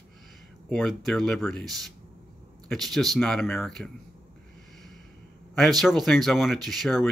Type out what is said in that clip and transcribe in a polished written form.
or their liberties. It's just not American. I have several things I wanted to share with